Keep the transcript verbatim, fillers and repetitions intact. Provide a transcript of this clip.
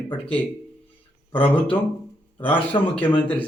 ఇప్పటికీ ప్రభుత్వం, రాష్ట్ర ముఖ్యమంత్రి.